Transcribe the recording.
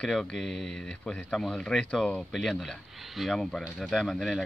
Creo que después estamos del resto peleándola, digamos, para tratar de mantener la